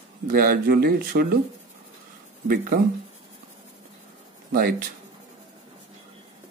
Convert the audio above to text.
Gradually it should become light.